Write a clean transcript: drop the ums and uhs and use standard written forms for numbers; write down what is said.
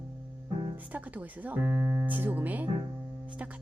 스타카토가 있어서 지소음의 스타카토.